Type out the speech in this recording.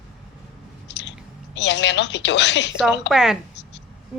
อหย่างแน่เนาะพี่จุ 28